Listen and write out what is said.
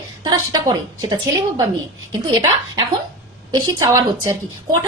তারা সেটা করে, সেটা ছেলে হোক বা মেয়ে। কিন্তু এটা এখন বেশি চাওয়ার হচ্ছে আর কি। কটা।